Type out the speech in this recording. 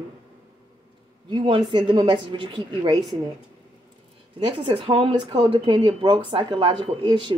You want to send them a message, but you keep erasing it. The next one says homeless, codependent, broke, psychological issue.